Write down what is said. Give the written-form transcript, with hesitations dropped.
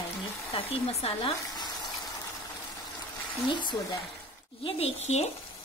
ताकि मसाला मिक्स हो जाए। ये देखिए।